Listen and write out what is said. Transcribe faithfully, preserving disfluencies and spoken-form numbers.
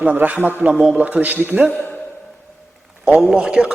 Bilan rahmat bilan muomala qilishlikni Allohga.